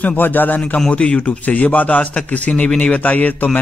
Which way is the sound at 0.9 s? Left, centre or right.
Left.